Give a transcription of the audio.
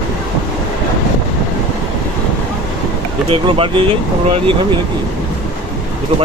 দুটো এগুলো বাড়ি নিয়ে যাই, তারপর বাড়ি নিয়ে খাবি নাকি? দুটো।